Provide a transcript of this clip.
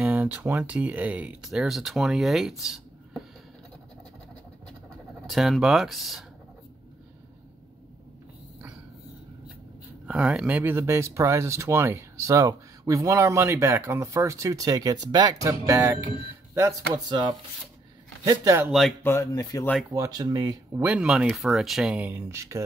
And 28. There's a 28. 10 bucks. All right, maybe the base prize is 20. So we've won our money back on the first two tickets, back to back. That's what's up. Hit that like button if you like watching me win money for a change.